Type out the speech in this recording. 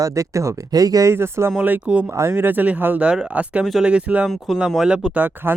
দেখতে হবে। Hey guys, আসসালামু আলাইকুম, আমি মিরাজ আলী হালদার। আজকে আমি চলে গেছিলাম খুলনা ময়লাপোতা খান।